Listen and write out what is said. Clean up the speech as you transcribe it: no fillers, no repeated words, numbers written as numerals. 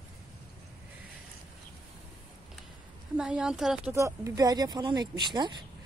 Hemen yan tarafta da biberiye falan ekmişler.